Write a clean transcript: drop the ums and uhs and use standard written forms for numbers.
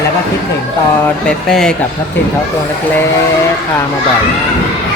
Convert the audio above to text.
แล้วก็คิดถึงตอนเปเป้กับทัพทิมเขาตัวเล็กๆพามาบ่อยมาก